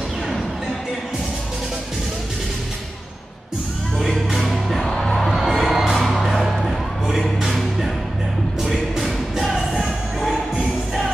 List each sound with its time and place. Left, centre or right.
4.3 s music: centre
4.8 s music: centre
5.1 s music: centre